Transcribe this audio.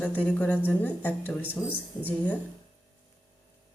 তৈরি করার জন্য 1 টেবিল চামচ জিরা।